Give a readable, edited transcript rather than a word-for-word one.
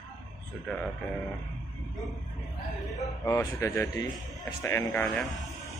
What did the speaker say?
Sudah ada, oh sudah jadi STNK-nya.